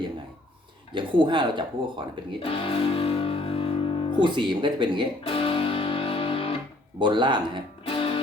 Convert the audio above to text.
ยังไง อย่างคู่ 5 เราจับ power chord เป็นอย่างนี้ คู่ 4 มันก็จะเป็นอย่างนี้ บนล่างนะฮะ